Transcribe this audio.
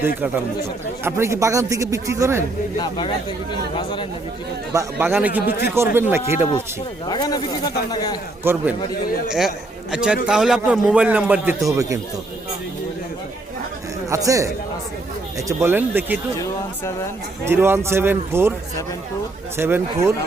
2 কাটার মতো। আপনি কি বাগান থেকে বিক্রি করেন? না, বাগান থেকে বিক্রি না, বাজারে না বিক্রি করতে। বাগানে কি বিক্রি করবেন নাকি, এটা বলছি। বাগানে বিক্রি করতাম না কেন? করবেন। আচ্ছা, তাহলে আপনার মোবাইল নাম্বার দিতে হবে কিন্তু। আছে? আচ্ছা, বলেন দেখি একটু। 017 0174 74 74।